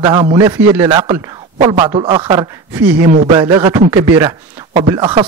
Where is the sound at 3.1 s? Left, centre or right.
Right.